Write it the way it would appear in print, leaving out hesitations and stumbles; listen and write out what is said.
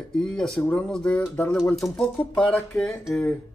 Y asegurarnos de darle vuelta un poco para que